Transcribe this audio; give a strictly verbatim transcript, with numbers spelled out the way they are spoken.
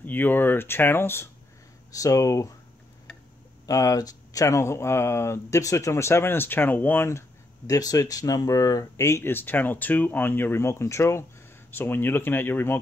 Your channels. So uh, channel uh, dip switch number seven is channel one. Dip switch number eight is channel two on your remote control. So when you're looking at your remote